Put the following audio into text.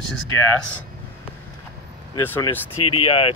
This is gas. This one is TDI,